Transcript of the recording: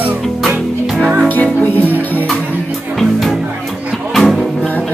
Get weaker.